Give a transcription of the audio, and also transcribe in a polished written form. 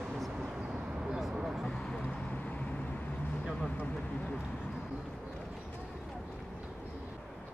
Хоча в нас там такі.